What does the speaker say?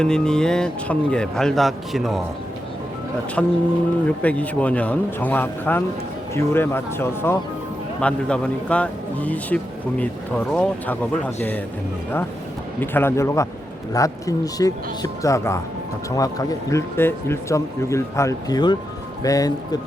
버니니의 천개 발다키노 1625년 정확한 비율에 맞춰서 만들다 보니까 29m로 작업을 하게 됩니다. 미켈란젤로가 라틴식 십자가 정확하게 1대 1.618 비율 맨 끝.